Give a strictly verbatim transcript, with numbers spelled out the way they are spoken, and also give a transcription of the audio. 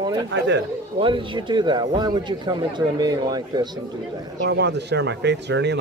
I did. Why did you do that? Why would you come into a meeting like this and do that? Well, I wanted to share my faith journey and